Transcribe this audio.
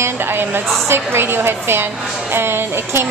I am a sick Radiohead fan, and it came